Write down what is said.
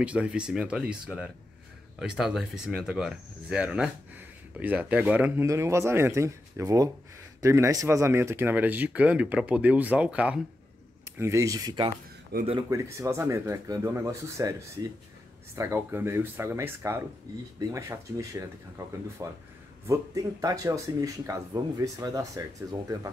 Do arrefecimento, olha isso, galera. Olha o estado do arrefecimento agora, zero, né? Pois é, até agora não deu nenhum vazamento, hein? Eu vou terminar esse vazamento aqui, na verdade, de câmbio, pra poder usar o carro, em vez de ficar andando com ele com esse vazamento, né? Câmbio é um negócio sério, se estragar o câmbio aí, o estrago é mais caro e bem mais chato de mexer, né? Tem que arrancar o câmbio fora. Vou tentar tirar o semi-eixo em casa, vamos ver se vai dar certo. Vocês vão tentar.